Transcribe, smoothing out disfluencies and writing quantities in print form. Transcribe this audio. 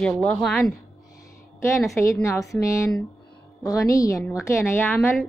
الله عنه. كان سيدنا عثمان غنيا وكان يعمل.